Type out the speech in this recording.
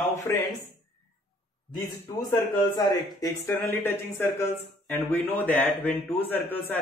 Now friends, these two circles are externally touching circles, and we know that when two circles are